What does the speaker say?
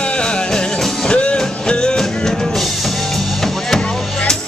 Hey, hey, hey.